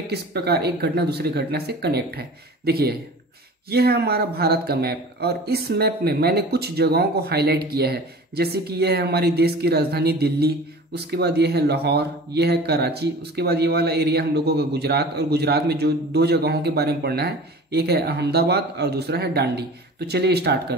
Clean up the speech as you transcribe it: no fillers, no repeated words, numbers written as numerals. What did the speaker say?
किस प्रकार एक घटना दूसरी घटना से कनेक्ट है। देखिए, यह है हमारा भारत का मैप और इस मैप में मैंने कुछ जगहों को हाईलाइट किया है, जैसे कि यह है हमारे देश की राजधानी दिल्ली, उसके बाद यह है लाहौर, यह है कराची, उसके बाद ये वाला एरिया हम लोगों का गुजरात, और गुजरात में जो दो जगहों के बारे में पढ़ना है, एक है अहमदाबाद और दूसरा है डांडी। तो चलिए स्टार्ट करते।